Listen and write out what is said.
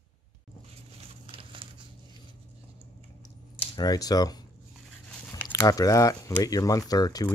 All right, so after that, wait your month or 2